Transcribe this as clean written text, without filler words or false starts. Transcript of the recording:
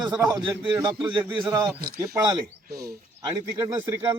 राव, doctor जगदीशराव हे पळाले आणि तिकडनं श्रीकांत.